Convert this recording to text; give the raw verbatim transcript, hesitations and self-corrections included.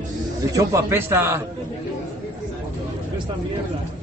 El chopo apesta. Esta mierda.